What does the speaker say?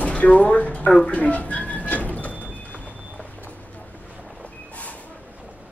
Doors opening.